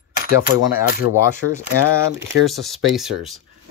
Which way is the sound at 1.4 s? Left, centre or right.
Left.